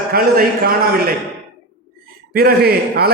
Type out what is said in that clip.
கழுதை காணவில்லை. பிறகு.